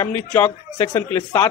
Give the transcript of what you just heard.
Chandni Chowk section के लिए 7।